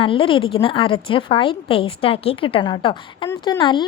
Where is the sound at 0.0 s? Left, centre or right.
Left.